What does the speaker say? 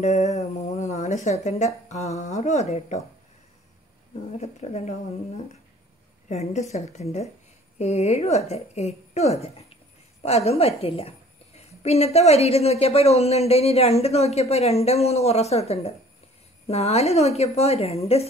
3 4 സ്ഥലത്തുണ്ട്. 6 അതെ കേട്ടോ. 6 എത്ര ഇതുണ്ടോ? 1 2 സ്ഥലത്തുണ്ട്. 7 അതെ, 8 അതെ. അപ്പം അതും പറ്റില്ല. പിന്നത്തെ വരിയിൽ നോക്കിയപ്പോൾ 1 ഉണ്ട്. ഇനി 2 നോക്കിയപ്പോൾ 2 3 കുറേ സ്ഥലത്തുണ്ട്. 4 നോക്കിയപ്പോൾ 2.